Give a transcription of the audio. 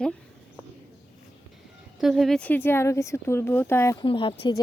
তো ভেবেছি যে আরও কিছু তুলবো, তা এখন ভাবছি যে।